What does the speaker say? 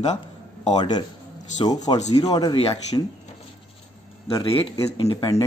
The order. So for zero order reaction, the rate is independent.